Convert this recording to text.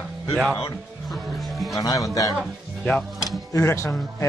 Hyvä on. Mä oon aivan täynnä. Ja 9.